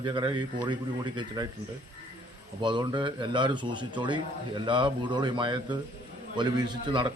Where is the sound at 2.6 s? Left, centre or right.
Centre.